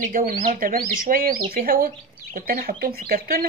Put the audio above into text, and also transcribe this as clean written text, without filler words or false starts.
الجو النهارده برد شوية وفي هوا، كنت أنا حطهم في كرتونة.